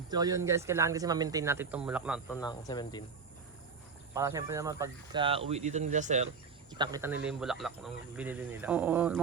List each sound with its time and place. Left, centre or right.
0.1 s speech: centre
2.3 s speech: centre
4.1 s speech: centre